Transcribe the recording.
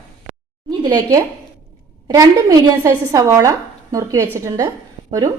ഇനി ഇതിലേക്ക് 2 medium size സവാള നുറുക്കി വെച്ചിട്ടുണ്ട്. ഒരു